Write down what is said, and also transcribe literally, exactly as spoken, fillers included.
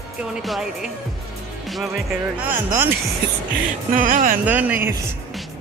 Qué bonito aire. No me voy a caer. No me abandones. No me abandones.